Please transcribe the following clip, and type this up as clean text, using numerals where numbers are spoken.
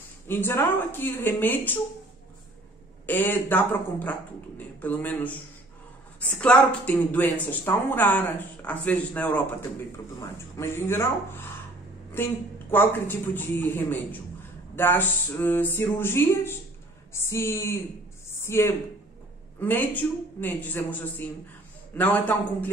Em geral, aqui remédio dá para comprar tudo, né? Pelo menos, claro que tem doenças tão raras, às vezes na Europa também é problemático, mas em geral tem qualquer tipo de remédio. Das cirurgias, se é médio, né, dizemos assim, não é tão complicado.